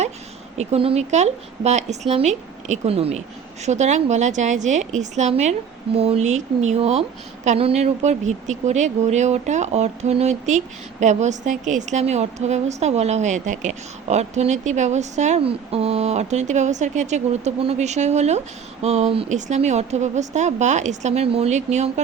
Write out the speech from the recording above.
Economical বা Islamic economy. সুতরাং বলা যায় যে ইসলামের মৌলিক নিয়ম কানুনের উপর ভিত্তি করে গড়ে ওঠা অর্থনৈতিক ব্যবস্থাকে ইসলামী অর্থব্যবস্থা বলা হয়ে থাকে। অর্থনীতি ব্যবস্থার ক্ষেত্রে গুরুত্বপূর্ণ বিষয় হলো ইসলামী অর্থব্যবস্থা বা ইসলামের মৌলিক নিয়ম।